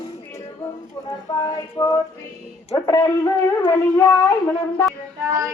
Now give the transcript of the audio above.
திருவும் புணர்வாய் போற்றி. முற்றறிவு ஒளியாய் மிளிர்ந்தாய். இருந்தாய்.